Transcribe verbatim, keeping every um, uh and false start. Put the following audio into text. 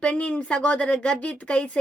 பெண்ணின் சகோதரர் கர்ஜித் கைது.